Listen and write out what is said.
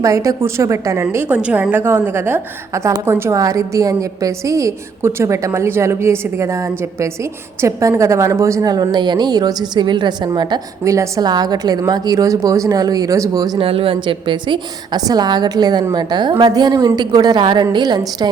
బయట కూర్చోబెట్టానండి, కొంచెం ఎండగా ఉంది కదా, ఆ తల కొంచెం ఆరిద్ది అని చెప్పేసి కూర్చోబెట్టా, మళ్ళీ జలుబు చేసేది కదా అని చెప్పేసి. చెప్పాను కదా వనభోజనాలు ఉన్నాయని. ఈరోజు సివిల్ డ్రెస్ అనమాట. వీళ్ళు అస్సలు ఆగట్లేదు, మాకు ఈరోజు భోజనాలు ఈరోజు భోజనాలు అని చెప్పేసి అస్సలు ఆగట్లేదు అనమాట. మధ్యాహ్నం ఇంటికి కూడా రారండి, లంచ్ టైం.